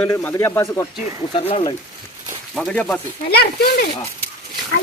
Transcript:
Magadi Abbas കുറച്ച് ഉസറിലുള്ളത്. Magadi Abbas. നല്ല ഇറച്ചിയുണ്ട്. ആ.